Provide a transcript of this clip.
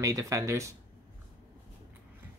Defenders.